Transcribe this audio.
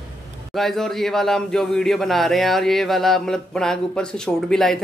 Guys और ये वाला हम जो वीडियो बना रहे हैं और ये वाला मतलब बना के ऊपर से शॉट भी लाए थे।